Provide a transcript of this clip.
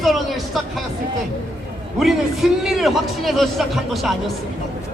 선언을 시작하였을 때 우리는 승리를 확신해서 시작한 것이 아니었습니다.